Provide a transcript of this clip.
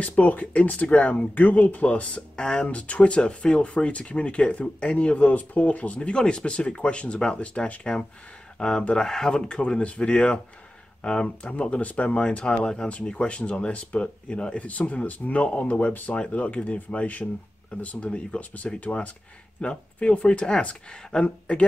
Facebook, Instagram, Google Plus and Twitter. Feel free to communicate through any of those portals. And if you've got any specific questions about this dash cam that I haven't covered in this video, I'm not going to spend my entire life answering your questions on this, but you know, if it's something that's not on the website, they don't give the information, and there's something that you've got specific to ask, you know, feel free to ask. And again,